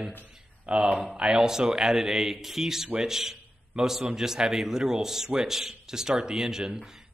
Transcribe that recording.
I also added a key switch. Most of them just have a literal switch to start the engine.